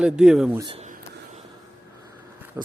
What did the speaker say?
Дивимось.